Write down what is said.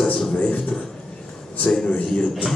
56 zijn we hier.